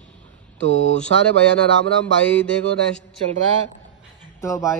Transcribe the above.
तो सारे भैया ना राम राम भाई, देखो रेस्ट चल रहा है। तो भाई।